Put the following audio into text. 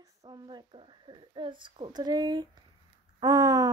Son that got hurt at school today.